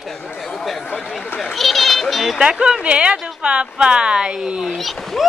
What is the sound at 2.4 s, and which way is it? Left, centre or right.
Speech, centre.